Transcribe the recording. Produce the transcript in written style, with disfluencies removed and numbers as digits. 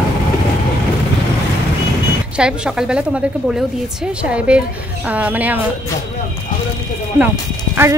সাহেব সকালবেলা তোমাদেরকে বলেও দিয়েছে, সাহেবের মানে না আর।